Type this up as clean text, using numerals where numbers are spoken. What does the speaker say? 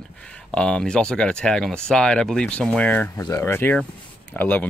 He's also got a tag on the side, I believe, somewhere. Where's that? Right here. I love when